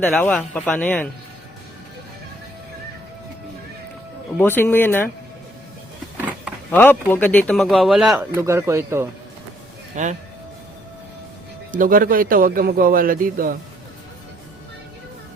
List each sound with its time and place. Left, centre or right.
0.0 s a man's voice: centre
4.4 s speech: centre
6.7 s a man's voice: centre
9.9 s speech: right
11.7 s speech: right